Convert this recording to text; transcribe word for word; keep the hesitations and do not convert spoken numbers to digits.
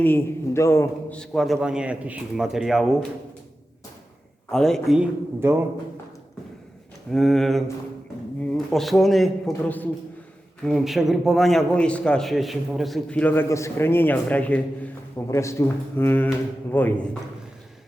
Do składowania jakichś materiałów, ale i do y, osłony po prostu y, przegrupowania wojska, czy, czy po prostu chwilowego schronienia w razie po prostu y, wojny.